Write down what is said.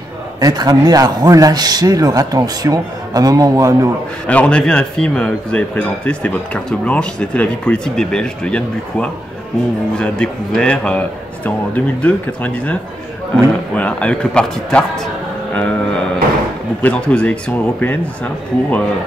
Être amenés à relâcher leur attention à un moment ou à un autre. Alors on a vu un film que vous avez présenté, c'était votre carte blanche, c'était La vie politique des Belges de Yann Bucquoy, où on vous a découvert, c'était en 2002, 99, oui. Voilà, avec le parti Tarte. Vous présentez aux élections européennes, c'est ça, pour...